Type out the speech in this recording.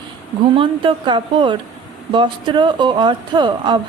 ঘুমন্ত কাপড়, বস্ত্র ও অর্থ।